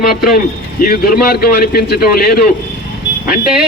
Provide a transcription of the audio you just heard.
మాత్రం ఇది దుర్మార్గం అనిపించటం లేదు. అంటే.